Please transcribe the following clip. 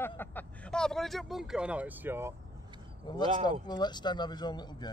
Oh, I've got a jump bunker. Oh no, it's short. We'll let Stan have his own little game.